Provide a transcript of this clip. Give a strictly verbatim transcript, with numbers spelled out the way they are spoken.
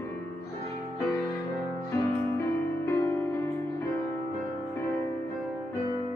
(no speech)